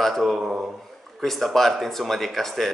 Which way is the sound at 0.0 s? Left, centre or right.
Centre.